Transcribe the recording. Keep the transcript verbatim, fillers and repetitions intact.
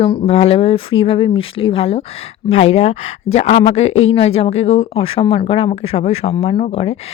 ভালোভাবে ফ্রিভাবে মিশলেই ভালো। ভাইরা যে আমাকে এই নয় যে আমাকে কেউ অসম্মান করে, আমাকে সবাই সম্মানও করে।